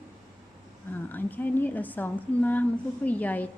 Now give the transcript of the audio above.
อันแค่นี้เราส่องขึ้นมามันค่อยๆใหญ่